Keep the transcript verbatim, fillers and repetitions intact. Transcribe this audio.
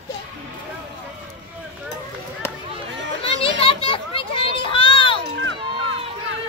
Come on, you got this. Bring Kennedy home.